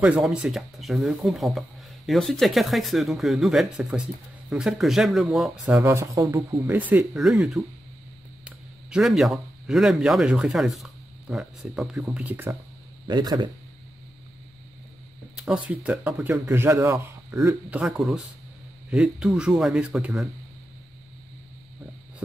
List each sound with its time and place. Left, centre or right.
0.0 s speech: centre
5.9 s speech: centre
15.3 s speech: centre